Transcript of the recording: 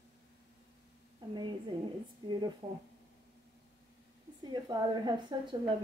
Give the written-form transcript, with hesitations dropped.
Amazing. It's beautiful to see a father have such a loving